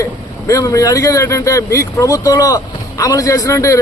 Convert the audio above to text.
మేము అడిగేది ఏంటంటే, మీకు ప్రభుత్వంలో అమలు చేసినట్టు.